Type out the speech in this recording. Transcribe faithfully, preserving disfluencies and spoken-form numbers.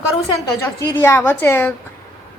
કરવું છે ને તો જો ચીરિયા વચ્ચે.